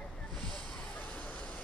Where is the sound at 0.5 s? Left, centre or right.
Left.